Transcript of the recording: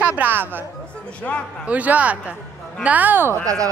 Brava. O Jota? O Jota. Não?